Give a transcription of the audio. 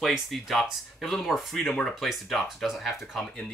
Place the ducts. You have a little more freedom where to place the ducts. It doesn't have to come in